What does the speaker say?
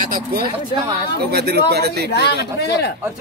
Kok berarti lebokne TV kok.